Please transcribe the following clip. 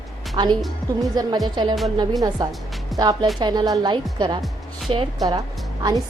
आणि तुम्ही जर माझ्या चॅनलवर नवीन असाल तर आपल्या चॅनलला लाईक करा, शेअर करा आणि.